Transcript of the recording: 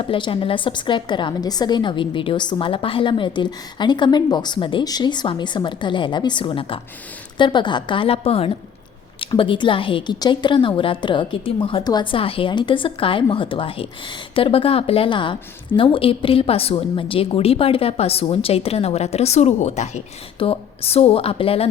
आपल्या चॅनलला सबस्क्राईब करा, म्हणजे सगळे नवीन व्हिडिओज तुम्हाला पाहायला मिळतील आणि कमेंट बॉक्समध्ये श्री स्वामी समर्थ लिहायला विसरू नका. तर बघा, काल आपण बघितलं आहे की चैत्र नवरात्र किती महत्त्वाचं आहे आणि त्याचं काय महत्त्व आहे. तर बघा, आपल्याला 9 एप्रिलपासून म्हणजे गुढीपाडव्यापासून चैत्र नवरात्र सुरू होत आहे. सो आपल्याला.